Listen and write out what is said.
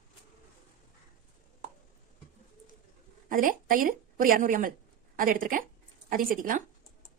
அதில் தயிர் ஒரு 200 ml அதை எடுத்திருக்கேன், அதையும் சேர்த்திக்கலாம்.